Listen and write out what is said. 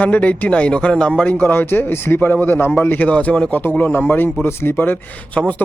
189 ওখানে নাম্বারিং করা হয়েছে, ওই স্লিপারের মধ্যে নাম্বার লিখে দেওয়া আছে, মানে কতগুলো নাম্বারিং পুরো স্লিপারের সমস্ত।